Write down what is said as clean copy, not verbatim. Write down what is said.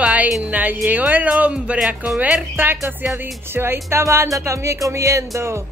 Vaina, llegó el hombre a comer tacos y ha dicho, ahí está Banda también comiendo.